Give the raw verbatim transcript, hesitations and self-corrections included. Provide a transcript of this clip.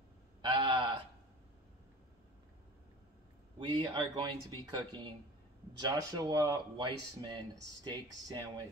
Uh, we are going to be cooking Joshua Weissman steak sandwich.